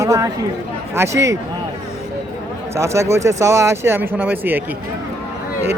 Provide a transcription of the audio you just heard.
80। চাচা কইছে চাওয়া 80, আমি শোনা পাইছি একই।